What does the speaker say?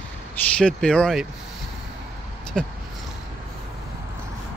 Should be alright.